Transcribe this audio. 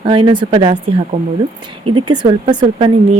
ಇನ್ನೊಂದು ಸ್ವಲ್ಪ ಜಾಸ್ತಿ ಹಾಕೊಬೋದು. ಇದಕ್ಕೆ ಸ್ವಲ್ಪ ಸ್ವಲ್ಪನೇ ನೀರು.